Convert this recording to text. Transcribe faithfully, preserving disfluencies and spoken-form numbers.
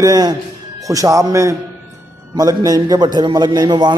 रहे हैं खुशाब में मलक नईम के भट्ठे में। मलक नईम।